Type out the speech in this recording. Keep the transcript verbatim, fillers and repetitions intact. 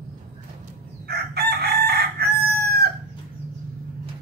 (no speech)